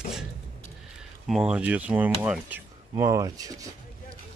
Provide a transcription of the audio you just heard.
Молодец, мой мальчик. Молодец.